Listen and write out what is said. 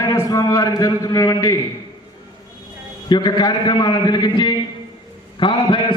స్వామి వారికి జరుగుతున్నటువంటి ఈ యొక్క కార్యక్రమాలను తిలకించి కాలభైరవ.